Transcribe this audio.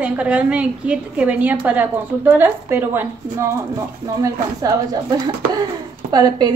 De encargarme el kit que venía para consultoras, pero bueno, no me alcanzaba ya para pedir.